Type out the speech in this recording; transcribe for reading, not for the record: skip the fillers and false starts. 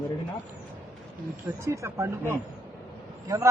ఇట్లా వచ్చి ఇట్లా పండుకో. కెమెరా.